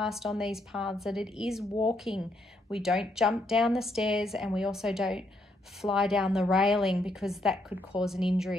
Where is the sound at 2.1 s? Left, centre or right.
Centre.